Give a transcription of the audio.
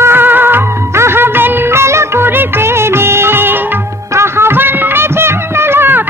అహ వెన్నెల కురిసేనే, అహ వన్నె చెన్నెల.